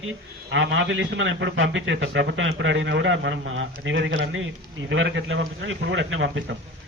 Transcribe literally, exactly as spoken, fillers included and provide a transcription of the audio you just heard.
ఆ మాఫీ లిస్ట్ మనం ఎప్పుడు పంపించేస్తాం. ప్రభుత్వం ఎప్పుడు అడిగినా కూడా మనం ఆ నివేదికలన్నీ ఇదివరకు ఎట్లా పంపించినా ఇప్పుడు కూడా అట్లనే పంపిస్తాం.